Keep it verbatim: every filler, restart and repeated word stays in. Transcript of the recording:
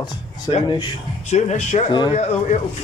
Soonish. Soonish, yeah. Oh, yeah. It'll, it'll